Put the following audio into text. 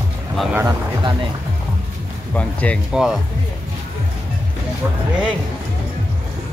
Langganan kita nih, tukang jengkol. Jengkol kering.